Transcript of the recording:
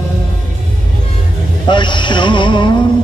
अश्रू.